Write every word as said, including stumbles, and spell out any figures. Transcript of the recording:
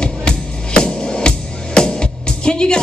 Can you guys?